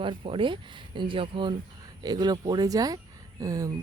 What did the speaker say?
পরে যখন এগুলো পড়ে যায়।